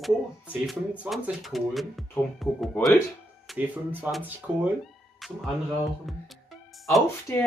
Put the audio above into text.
C25 Kohlen, Tonkoko Gold, C25 Kohlen zum Anrauchen. Auf der